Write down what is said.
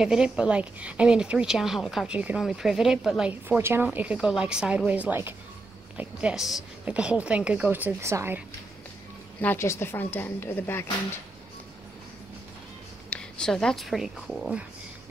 Pivot it, but like, I mean, a 3-channel helicopter, you could only pivot it, but like 4-channel, it could go like sideways, like this. Like the whole thing could go to the side, not just the front end or the back end. So that's pretty cool.